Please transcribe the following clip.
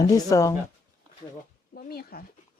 อันที่สอง บ่มีค่ะ